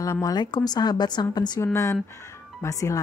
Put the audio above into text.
Assalamualaikum sahabat sang pensiunan. Masih